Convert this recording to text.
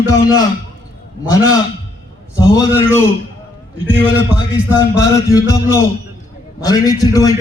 ఉన్న మన సహోదరుడు ఇటీవల పాకిస్తాన్ భారత్ యుద్ధంలో మరణించినటువంటి.